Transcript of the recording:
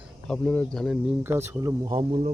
আপনারা জানেন নিম গাছ হলো মহামূল্যবান।